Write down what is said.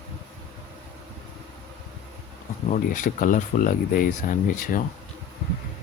ನೋಡಿ, ಎಷ್ಟು ಕಲರ್ಫುಲ್ ಆಗಿದೆ ಈ ಸ್ಯಾಂಡ್ವಿಚು.